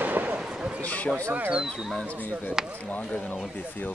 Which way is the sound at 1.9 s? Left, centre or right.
Left.